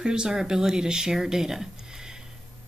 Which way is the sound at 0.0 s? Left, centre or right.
Right.